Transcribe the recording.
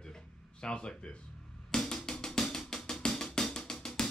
Sounds like this.